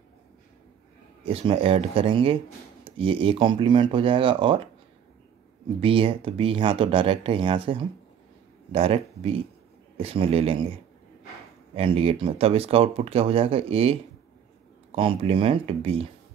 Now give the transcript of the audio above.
इसमें ऐड करेंगे तो ये ए कॉम्प्लीमेंट हो जाएगा और बी है तो बी यहाँ तो डायरेक्ट है, यहाँ से हम डायरेक्ट बी इसमें ले लेंगे एंड गेट में। तब इसका आउटपुट क्या हो जाएगा, ए कॉम्प्लीमेंट बी।